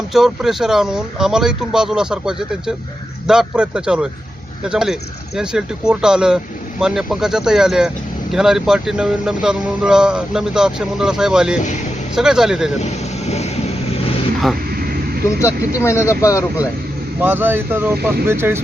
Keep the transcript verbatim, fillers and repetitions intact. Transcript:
आमच्यावर प्रेशर आणून आम्हाला इथून बाजूला सरकवायचे त्यांचे दाट प्रयत्न चालू आहेत. त्याच्यामुळे N C L T court आलं, मान्य पंकजाताई आल्या, घेणारी पार्टी नवीन नमिता मुंदडा, नमिता अक्षय मुंदडा साहेब आले, सगळेच आले त्याच्यात. तुमचा किती महिन्याचा पगार रुकलाय? माझा इथं जवळपास बेचाळीस.